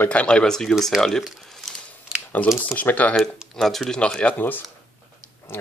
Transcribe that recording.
Bei keinem Eiweißriegel bisher erlebt. Ansonsten schmeckt er halt natürlich nach Erdnuss.